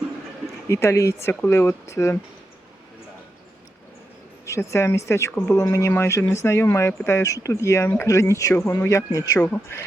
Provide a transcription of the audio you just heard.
Італійця, коли от ще це містечко було мені майже незнайоме, я питаю, що тут є, а він каже, нічого. Ну як нічого?